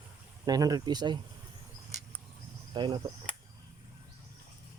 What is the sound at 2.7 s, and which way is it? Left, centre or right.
Cricket, right.